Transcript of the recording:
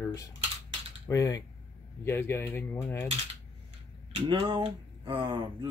What do you think? You guys got anything you want to add? No.